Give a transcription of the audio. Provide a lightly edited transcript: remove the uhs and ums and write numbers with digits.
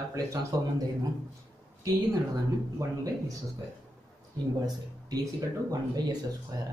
Laplace transform എന്ത് ചെയ്യുന്നു? T എന്നുള്ളതാണ് 1 by s square inverse. T is equal to 1 by s square.